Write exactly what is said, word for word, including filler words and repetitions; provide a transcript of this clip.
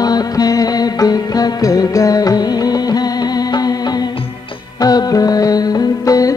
आँखें भी थक गई हैं, अब।